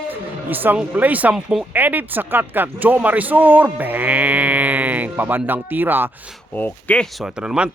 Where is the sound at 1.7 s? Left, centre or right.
Right.